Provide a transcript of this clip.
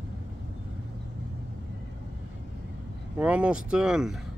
We're almost done.